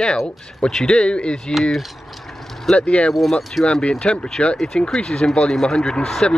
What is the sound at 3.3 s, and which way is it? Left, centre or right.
Speech, centre.